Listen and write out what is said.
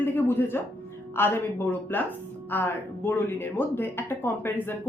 দেখে বুঝেছ আজ আমি বোরো প্লাস আর বোরোলিনের মধ্যে একটা কম্প্যারিজন।